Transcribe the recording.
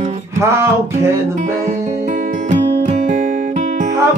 How can a man? How